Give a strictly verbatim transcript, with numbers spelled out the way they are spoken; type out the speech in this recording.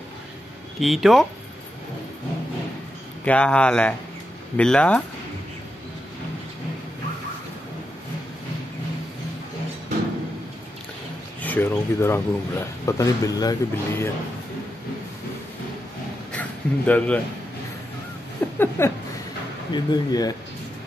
टीटो क्या हाल है बिल्ला? शेरों की तरह घूम रहा है, पता नहीं बिल्ला है कि बिल्ली है। डर रहा है। इधर ही है।